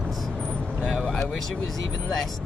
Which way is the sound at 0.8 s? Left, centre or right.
Centre.